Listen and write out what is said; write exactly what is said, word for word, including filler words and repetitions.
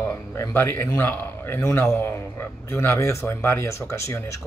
En, en una, en una, de una vez o en varias ocasiones.